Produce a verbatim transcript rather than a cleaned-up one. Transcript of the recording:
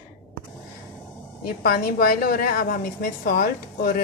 ये पानी बॉयल हो रहा है। अब हम इसमें सॉल्ट और।